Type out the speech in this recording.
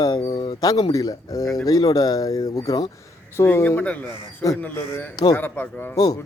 தாங்க முடியல வெயிலோட உக்கிரம். ஸோ இங்கே மட்டும் இல்லை, சோழிங்கநல்லூர், காரப்பாக்கம்.